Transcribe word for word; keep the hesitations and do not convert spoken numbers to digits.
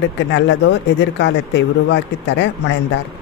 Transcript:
நல்லதோர் எதிர்காலத்தை உருவாக்கித் தர முனைந்தார்.